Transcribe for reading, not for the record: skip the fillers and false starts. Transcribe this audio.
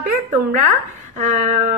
তোমরা।